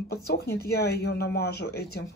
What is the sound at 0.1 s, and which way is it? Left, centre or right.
Speech, left.